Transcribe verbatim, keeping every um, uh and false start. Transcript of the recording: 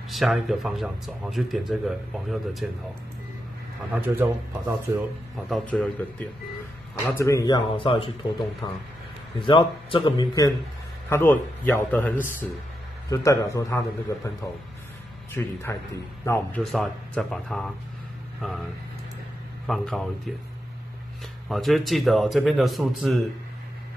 下一个方向走，好，去点这个往右的箭头，好，它就就跑到最后，跑到最后一个点。好，那这边一样哦，稍微去拖动它。你知道这个名片，它如果咬得很死，就代表说它的那个喷头距离太低，那我们就稍微再把它呃放高一点。好，就是记得哦，这边的数字。